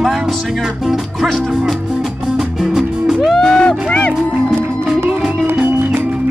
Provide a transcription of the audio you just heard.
Lounge singer, Christopher. Woo, Chris!